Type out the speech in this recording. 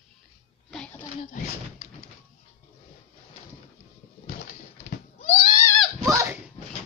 Die, die, die.